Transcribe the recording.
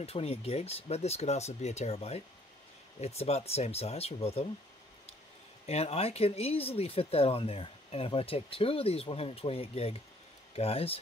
128 gigs, but this could also be a terabyte. It's about the same size for both of them. And I can easily fit that on there. And if I take two of these 128 gig guys,